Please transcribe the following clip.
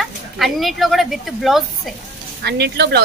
అన్నిట్లో కూడా with blouse. అన్నిట్లో.